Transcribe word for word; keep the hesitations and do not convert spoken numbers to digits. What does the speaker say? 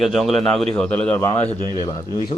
জঙ্গলের নাগরিক হও, তাহলে তো আর বাংলাদেশের জমি পাইবা না। তুমি।